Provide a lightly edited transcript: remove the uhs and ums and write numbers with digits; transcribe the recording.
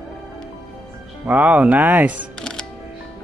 Wow, nice.